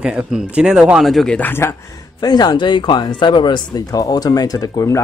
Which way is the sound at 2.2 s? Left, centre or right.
Left.